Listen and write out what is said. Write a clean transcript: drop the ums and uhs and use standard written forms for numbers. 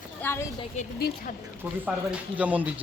আর এই দেখ, এটা দিল ছাদ। কবি পারিবারিক পূজা মন্দির।